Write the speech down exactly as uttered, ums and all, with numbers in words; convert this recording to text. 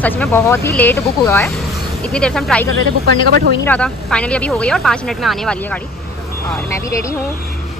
सच में बहुत ही late book हुआ है, इतनी देर से हम ट्राई कर रहे थे बुक करने का, बट हो ही नहीं रहा था। फाइनली अभी हो गई है और पाँच मिनट में आने वाली है गाड़ी और मैं भी रेडी हूँ।